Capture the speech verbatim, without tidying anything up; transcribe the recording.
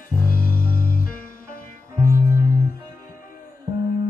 (no speech)